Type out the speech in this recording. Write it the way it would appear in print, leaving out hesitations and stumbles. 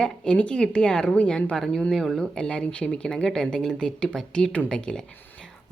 എനിക്ക് കിട്ടിയ അറിവ് ഞാൻ പറഞ്ഞു എന്നേ ഉള്ളൂ. എല്ലാവരും ക്ഷമിക്കണം കേട്ടോ, എന്തെങ്കിലും തെറ്റ് പറ്റിയിട്ടുണ്ടെങ്കിൽ.